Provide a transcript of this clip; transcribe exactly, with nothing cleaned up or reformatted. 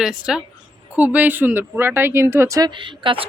ড্রেসটা খুবই সুন্দর, পুরাটাই কিন্তু হচ্ছে কাজ।